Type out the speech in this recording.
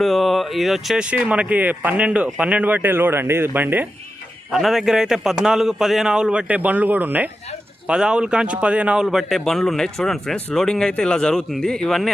ఇది వచ్చేసి మనకి 12 పట్టే లోడ్ అండి ఇది బండి. అన్న దగ్గర అయితే 14, 15 ఆవులు పట్టే బండ్లు కూడా ఉన్నాయి. 10 ఆవులు కాంచి 15 ఆవులు పట్టే బండ్లు ఉన్నాయి. చూడండి ఫ్రెండ్స్, లోడింగ్ అయితే ఇలా జరుగుతుంది. ఇవన్నీ.